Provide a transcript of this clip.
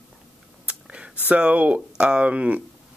So,